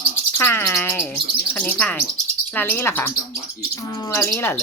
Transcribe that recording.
ใคร คนนี้ใคร ลาลี่เหรอคะ ลาลี่เหรอ?